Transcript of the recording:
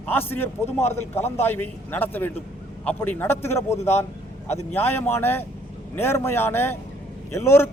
ஆசிரியர் பொதுமாறுதல் கலந்தாய்வை நடத்த வேண்டும். அப்படி நடத்துகிற போதுதான் அது நியாயமான, நேர்மையான, எல்லோருக்கும்.